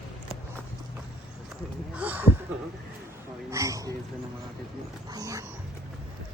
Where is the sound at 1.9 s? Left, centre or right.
Centre.